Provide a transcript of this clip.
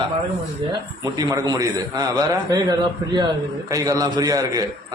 மடக்க முடியுது. முட்டி மடக்க முடியுது. வேற? கை காலெல்லாம் ஃப்ரீயாக இருக்குது. கை கால்லாம் ஃப்ரீயா இருக்கு.